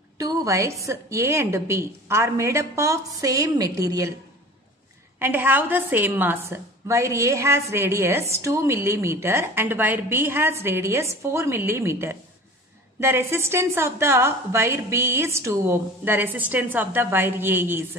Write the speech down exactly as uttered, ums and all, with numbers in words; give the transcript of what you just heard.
Two wires A and B are made up of same material and have the same mass. Wire A has radius two millimeter and wire B has radius four millimeter. The resistance of the wire B is two ohm. The resistance of the wire A is.